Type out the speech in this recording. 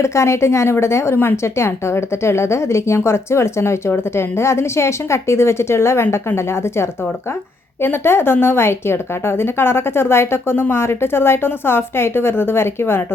എടുക്കാനായിട്ട് ഞാനിവിടെ ഒരു മൺചട്ടിയാണ് കേട്ടോ എടുത്തിട്ടുള്ളത്. അതിലേക്ക് ഞാൻ കുറച്ച് വെളിച്ചെണ്ണ ഒഴിച്ച് കൊടുത്തിട്ടുണ്ട്. അതിന് ശേഷം കട്ട് ചെയ്ത് വെച്ചിട്ടുള്ള വെണ്ടക്ക ഉണ്ടല്ലോ, അത് ചേർത്ത് കൊടുക്കാം. എന്നിട്ട് ഇതൊന്ന് വഴറ്റിയെടുക്കാം കേട്ടോ. ഇതിന്റെ കളറൊക്കെ ചെറുതായിട്ടൊക്കെ ഒന്ന് മാറിയിട്ട് ചെറുതായിട്ടൊന്ന് സോഫ്റ്റ് ആയിട്ട് വരുന്നത് വരയ്ക്ക് വേണം കേട്ടോ.